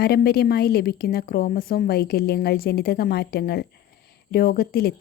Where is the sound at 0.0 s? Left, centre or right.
Left.